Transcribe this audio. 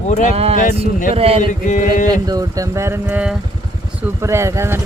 சூப்பரா இருக்கு. குரக்கன் தோட்டம் பாருங்க, சூப்பரா இருக்கு. அது மாதிரி.